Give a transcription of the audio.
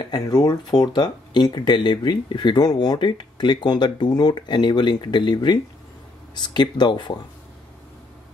Enrolled for the ink delivery. If you don't want it, click on the do not enable ink delivery, skip the offer.